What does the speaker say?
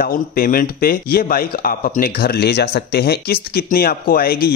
Down payment पे ये bike आप अपने घर ले जा सकते हैं। किस्त कितनी आपको आएगी?